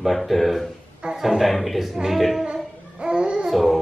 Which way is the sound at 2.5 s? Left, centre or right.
Right.